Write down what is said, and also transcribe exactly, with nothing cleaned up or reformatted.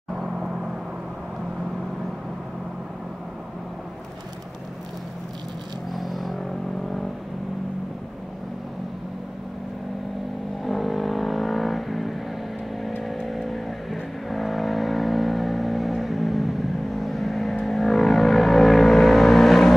(no speech)